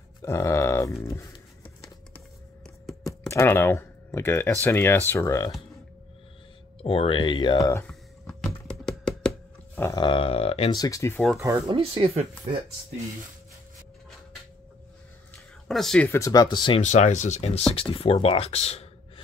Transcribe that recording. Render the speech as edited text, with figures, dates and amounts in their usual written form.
I don't know, like a SNES or a N64 cart. Let me see if it fits the... I want to see if it's about the same size as N64 box.